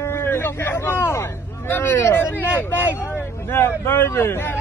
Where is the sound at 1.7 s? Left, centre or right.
Left.